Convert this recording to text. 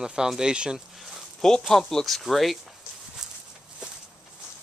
The foundation. Pool pump looks great.